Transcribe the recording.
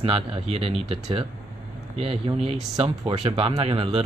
Not he didn't eat the tip. Yeah, he only ate some portion, but I'm not gonna let.